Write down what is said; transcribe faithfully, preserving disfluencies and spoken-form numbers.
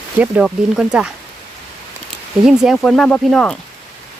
เก็บดอกดินก่อนจ้ะ ได้ยินเสียงฝนมาบ่พี่น้อง